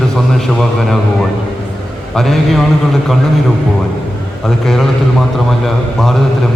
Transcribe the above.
സന്ദേശവാഹകനാകുവാൻ, അനേക ആളുകളുടെ കണ്ണുനീരൊപ്പുവാൻ, അത് കേരളത്തിൽ മാത്രമല്ല ഭാരതത്തിലെ.